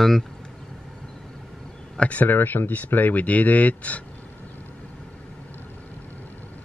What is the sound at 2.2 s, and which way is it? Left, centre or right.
Speech, left.